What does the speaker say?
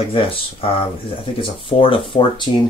Like this. I think it's a 4 to 14.